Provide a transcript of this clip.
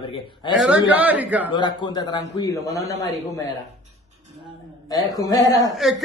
Perché adesso era carica. Lo racconta tranquillo, ma nonna Mari com'era? Com'era? E